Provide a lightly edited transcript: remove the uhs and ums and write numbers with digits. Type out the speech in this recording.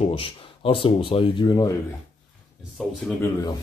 არსებობს აი იგივენაირი, ეს აუცილებელია.